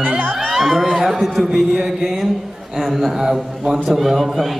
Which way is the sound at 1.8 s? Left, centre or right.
Centre.